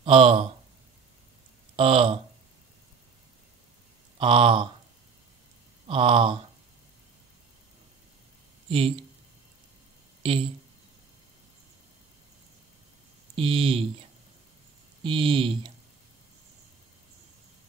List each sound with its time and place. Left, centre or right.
0.0 s speech: centre
1.8 s speech: centre
4.2 s speech: centre
5.9 s speech: centre
8.6 s speech: centre
10.2 s speech: centre
13.4 s speech: centre
15.0 s speech: centre